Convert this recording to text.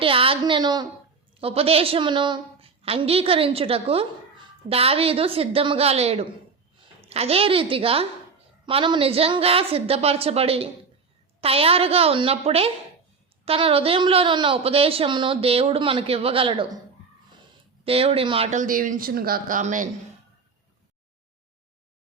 ఆజ్ఞను, ఉపదేశమును అంగీకరించుటకు దావీదు సిద్ధముగా లేడు. అదే రీతిగా మనము నిజంగా సిద్ధపరచబడి తయారుగా ఉన్నప్పుడే తన హృదయంలోనున్న ఉపదేశమును దేవుడు మనకివ్వగలడు. దేవుడి మాటలు దీవించునుగాక. ఆమేన్.